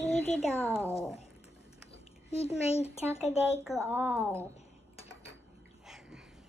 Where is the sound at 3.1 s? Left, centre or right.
Centre.